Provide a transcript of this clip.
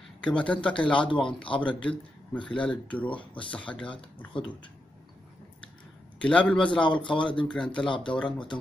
كما تنتقل العدوى عبر الجلد من خلال الجروح والسحجات والخدوش. كلاب المزرعة والقوارض يمكن أن تلعب دورا.